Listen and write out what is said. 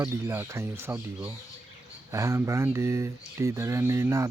သီလ ခံယူဆောက်တည်ပုံ။ Ahaṃ bhante tisaraṇena